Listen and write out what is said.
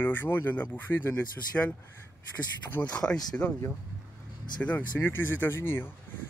Logement, ils donnent à bouffer, ils donnent l'aide sociale. Jusqu'à ce que tu trouves un travail, c'est dingue. Hein. C'est dingue, c'est mieux que les États-Unis. Hein.